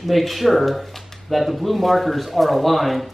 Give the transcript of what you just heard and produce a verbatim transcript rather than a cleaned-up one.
Make sure that the blue markers are aligned.